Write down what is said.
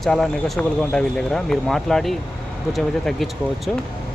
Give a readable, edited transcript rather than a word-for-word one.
చాలా నెగోషియబుల్గా ఉంటాయి వీళ్ళ దగ్గర. మీరు మాట్లాడి కొంచెం అయితే తగ్గించుకోవచ్చు.